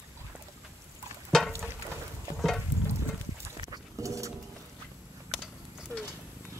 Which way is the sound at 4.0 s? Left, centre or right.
Right.